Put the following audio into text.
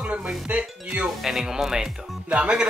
Lo inventé yo. En ningún momento. Dame.